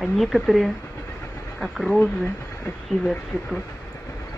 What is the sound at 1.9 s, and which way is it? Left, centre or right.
Speech, left.